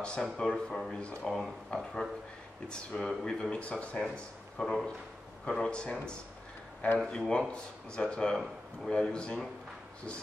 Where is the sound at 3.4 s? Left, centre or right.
Centre.